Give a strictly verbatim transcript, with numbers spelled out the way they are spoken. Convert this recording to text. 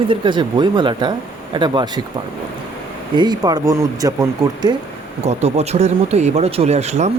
এদের কাছে বইমেলাটা একটা বার্ষিক পার্বণ। এই পার্বণ উদযাপন করতে গত বছরের মতো এবারও চলে আসলাম।